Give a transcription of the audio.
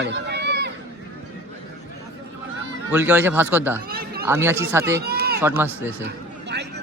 Goalkeeper আছে ভাস্কর দা, আমি আছি সাথে শট মারতে এসে।